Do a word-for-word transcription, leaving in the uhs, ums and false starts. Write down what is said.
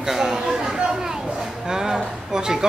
啊，我是讲。